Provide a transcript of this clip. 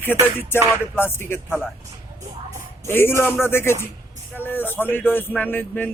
খেতে দিচ্ছে আমাদের প্লাস্টিকের থালায়। এইগুলো আমরা দেখেছি। Solid waste management.